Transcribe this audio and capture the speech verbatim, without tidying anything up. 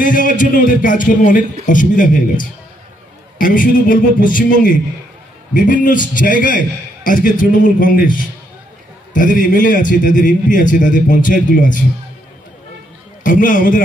যাওয়ার জন্য ওদের কাজকর্ম অনেক অসুবিধা হয়ে গেছে। আমি শুধু বলবো, পশ্চিমবঙ্গে বিভিন্ন জায়গায় আজকে তৃণমূল কংগ্রেস, তাদের এমএলএ আছে, তাদের এমপি আছে, তাদের পঞ্চায়েতগুলো আছে। আমরা আমাদের।